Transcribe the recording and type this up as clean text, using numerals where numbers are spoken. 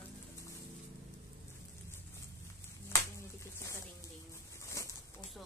Dinidikit siya sa dingding. Uso.